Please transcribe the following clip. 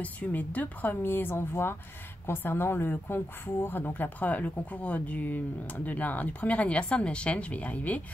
Reçu mes deux premiers envois concernant le concours, donc le concours du premier anniversaire de ma chaîne, je vais y arriver.